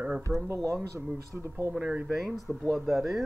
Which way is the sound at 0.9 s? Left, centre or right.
Right.